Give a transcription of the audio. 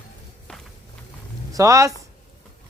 Sauce.